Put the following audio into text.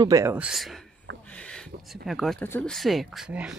Bluebells. Você vê, agora tá tudo seco, você vê.